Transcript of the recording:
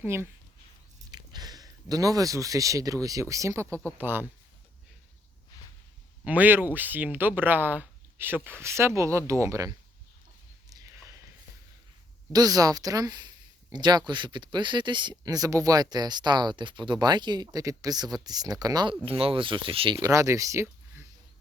До нових зустрічей, друзі. Усім па-па-па-па. Миру усім, добра, щоб все було добре. До завтра. Дякую, що підписуєтесь. Не забувайте ставити вподобайки та підписуватись на канал. До нових зустрічей. Радий всіх.